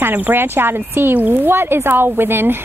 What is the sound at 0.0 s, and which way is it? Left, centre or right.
Speech, right.